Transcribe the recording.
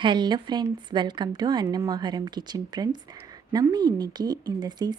Hello friends, welcome to Annam Aharam kitchen. Friends, நம்ம இன்றைக்கி இந்த